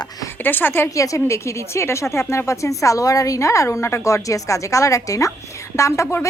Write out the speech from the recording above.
এটার সাথে আর কি আছে আমি দেখিয়ে দিচ্ছি। এটার সাথে আপনারা পাচ্ছেন সালোয়ার আর ইনার, আর ওড়নাটা গর্জিয়াস কাজে, কালার একটাই না। দামটা পড়বে।